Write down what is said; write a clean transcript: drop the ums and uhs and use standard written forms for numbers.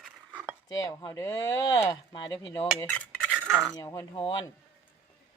แจ่วเฮาเด้อ มาเด้อพี่น้องเอ้ย ข้าวเหนียวฮ้อนๆ